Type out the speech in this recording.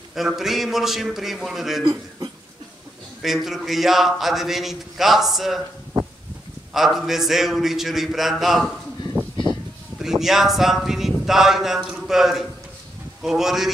În primul și în primul rând, pentru că ea a devenit casă a Dumnezeului Celui Preanalt. Prin ea s-a împlinit taina întrupării, coborârii.